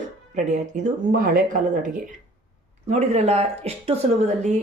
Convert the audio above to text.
Ready ಆಯಿತು. ಇದು ತುಂಬ ಹಳೆ ಕಾಲದ ಅಡುಗೆ. ನೋಡಿದ್ರಲ್ಲ ಎಷ್ಟು ಸುಲಭದಲ್ಲಿ.